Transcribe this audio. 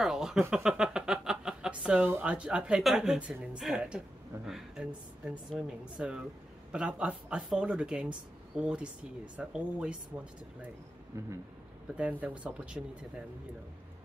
So I play badminton instead and swimming. So, but I followed the games all these years. I always wanted to play. But then there was opportunity then.